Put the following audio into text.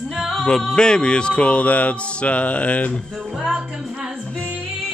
But baby, it's cold outside. The welcome has been.